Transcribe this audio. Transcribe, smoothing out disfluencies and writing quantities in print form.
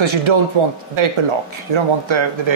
Because you don't want vapor lock. You don't want the